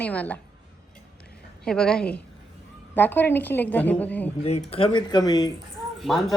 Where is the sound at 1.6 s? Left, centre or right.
Centre.